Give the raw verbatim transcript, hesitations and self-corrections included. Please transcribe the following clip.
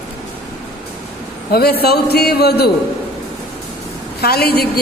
હવે સૌથી વધુ ખાલી જગ્યા.